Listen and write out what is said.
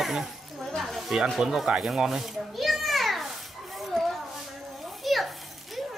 Thì ăn cuốn rau cải cho ngon đấy.